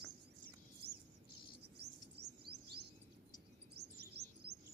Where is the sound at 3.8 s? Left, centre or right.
Right.